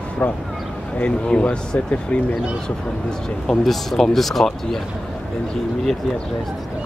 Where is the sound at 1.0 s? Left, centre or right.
Left.